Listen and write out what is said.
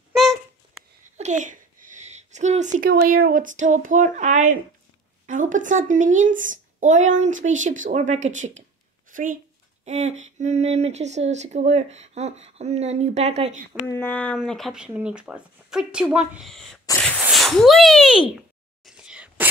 Nah. Okay. Let's go to Secret Warrior. What's teleport? I hope it's not the Minions or Alien Spaceships or Back a Chicken. Free. And just a Secret Warrior. I'm the new bad guy. I'm gonna capture Mini Explorers. 3, 2, 1. Whee!